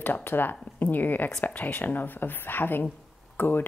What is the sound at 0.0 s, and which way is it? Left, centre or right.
A woman's voice, left.